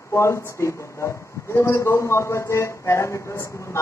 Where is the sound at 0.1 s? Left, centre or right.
Left.